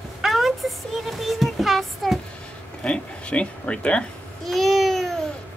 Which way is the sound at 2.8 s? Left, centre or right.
Centre.